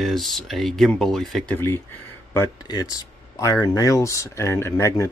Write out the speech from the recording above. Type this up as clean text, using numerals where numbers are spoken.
Is a gimbal effectively, but it's iron nails and a magnet.